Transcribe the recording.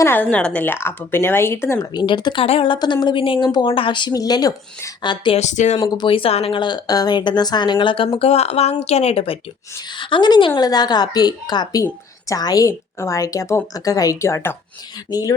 അങ്ങനെ അത് നടന്നില്ല. അപ്പോൾ പിന്നെ വൈകിട്ട് നമ്മുടെ വീടിന്റെ അടുത്ത് കടയുള്ളപ്പോൾ നമ്മൾ പിന്നെ എങ്ങും പോകേണ്ട ആവശ്യമില്ലല്ലോ. അത്യാവശ്യത്തിന് നമുക്ക് പോയി സാധനങ്ങൾ, വേണ്ടുന്ന സാധനങ്ങളൊക്കെ നമുക്ക് വാങ്ങിക്കാനായിട്ട് പറ്റും. അങ്ങനെ ഞങ്ങളിതാ കാപ്പിയും ചായയും വാഴയ്ക്കാപ്പവും ഒക്കെ കഴിക്കുക കേട്ടോ. നീലു.